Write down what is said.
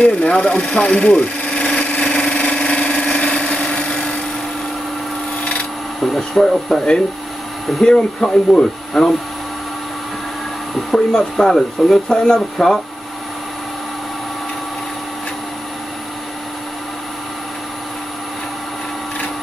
Here now that I'm cutting wood. So I'm going straight off that end, and here I'm cutting wood, and I'm pretty much balanced. I'm going to take another cut.